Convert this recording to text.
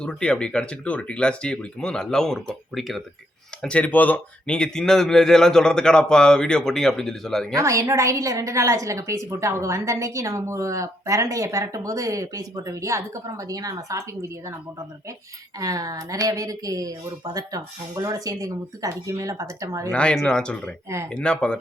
சுருட்டி அப்படி கடிச்சிக்கிட்டு ஒரு கிளாஸ் டீயை குடிக்கும்போது நல்லாவும் இருக்கும் குடிக்கிறதுக்கு. சரி போதும், நீங்க தின்னது இதெல்லாம் சொல்றதுக்காடா வீடியோ போட்டீங்க அப்படின்னு சொல்லி சொல்லாதீங்க. ஆமா, என்னோட ஐடியில 2 நாள் ஆச்சு இல்லைங்க பேசி போட்டு. அவங்க வந்த அன்னைக்கு நம்ம பிரண்டையை பெரட்டும் போது பேசி போட்ட வீடியோ. அதுக்கப்புறம் பார்த்தீங்கன்னா நம்ம ஷாப்பிங் வீடியோ தான் நான் போட்டு வந்திருப்பேன். நிறைய பேருக்கு ஒரு பதட்டம், உங்களோட சேர்ந்து எங்கள் முத்துக்கு அதிக மேலே பதட்டமாகவே. நான் சொல்றேன், என்ன பதட்டம்?